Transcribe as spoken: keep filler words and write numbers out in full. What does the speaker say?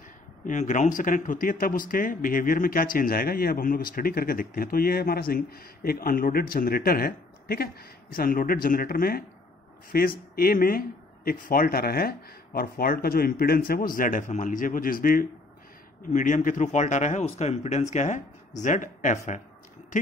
Ground से connect होती है तब उसके बिहेवियर में क्या चेंज आएगा, ये अब हम लोग स्टडी करके देखते हैं। तो ये हमारा एक अनलोडेड जनरेटर है, ठीक है। इस अनलोडेड जनरेटर में फेज ए में एक फॉल्ट आ रहा है और फॉल्ट का जो इम्पीडेंस है वो जेड एफ है। मान लीजिए वो जिस भी मीडियम के थ्रू फॉल्ट आ रहा है उसका इम्पीडेंस क्या है, जेड एफ है। ठीक।